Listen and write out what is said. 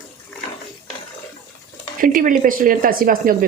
ಶುಂಠಿ ಬೆಳ್ಳುಳ್ಳಿ ಪೇಸ್ಟಲ್ಲಿ ಹಸಿ ವಾಸನೆ ಹೋಗಬೇಕು.